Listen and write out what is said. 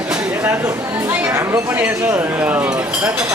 हाम्रो पनि यसो।